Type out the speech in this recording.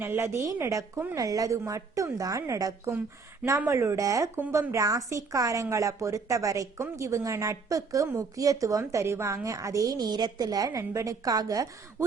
நல்லதே நடக்கும், நல்லது மட்டும்தான் நடக்கும். நம்மளோட கும்பம் ராசிக்காரங்களை பொறுத்த வரைக்கும் இவங்க நட்புக்கு முக்கியத்துவம் தருவாங்க. அதே நேரத்தில் நண்பனுக்காக